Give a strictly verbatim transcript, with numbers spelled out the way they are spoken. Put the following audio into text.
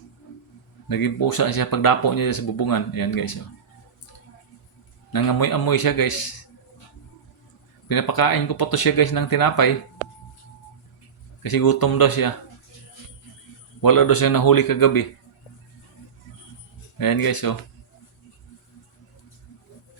Naging pusa siya pagdapo niya sa bubungan. Ayan guys. Oh. Nangamoy-amoy siya guys. Pinapakain ko pa to siya guys ng tinapay. Kasi gutom daw siya. Wala daw siya nahuli kagabi. Ayan guys oh.